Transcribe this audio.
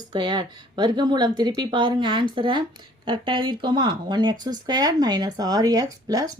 Square. வர்க்கமூலம் திருப்பி பாருங்கள், ஆன்சரை கரெக்டாக எழுதியிருக்கோமா? 1 x square minus 6 x plus.